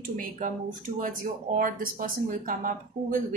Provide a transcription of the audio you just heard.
To make a move towards you, or this person will come up who will